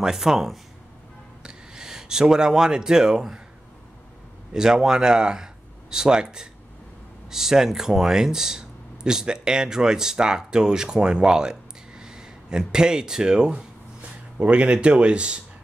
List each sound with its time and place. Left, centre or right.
0.0 s speech: centre
4.6 s speech: centre